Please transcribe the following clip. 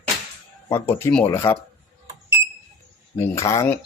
มากดที่โหมดแล้วครับ หนึ่งครั้ง